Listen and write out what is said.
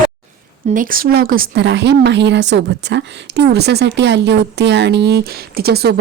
Next vlog असणार आहे माहिरासोबतचा. ती उरसासाठी आली होती आणि तिच्यासोबत.